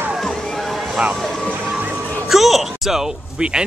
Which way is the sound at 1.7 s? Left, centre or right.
Right.